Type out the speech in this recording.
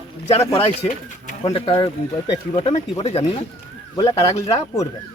যারা করাইছে কন্ট্রাক্টর কি বটে না কি বটে জানি না, বলে কারাগুলিরা পড়বে।